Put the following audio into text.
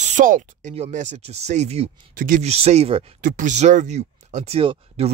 Salt in your message to save you, to give you savor, to preserve you until the